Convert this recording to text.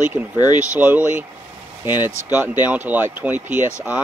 Leaking very slowly, and it's gotten down to like 20 psi.